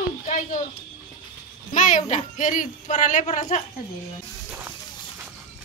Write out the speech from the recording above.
गाईको मा एउटा फेरि परालै पराल छ।